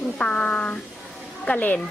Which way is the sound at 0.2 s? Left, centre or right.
Centre.